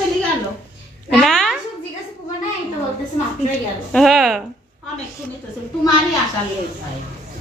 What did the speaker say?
চলে গেল। না। জিজ্ঞাসা পোকা নাই তো বলতেছে মাত্রই গেল। হ্যাঁ। অনেকক্ষণই তো ছিল। তোমারই আসার লেট হয়।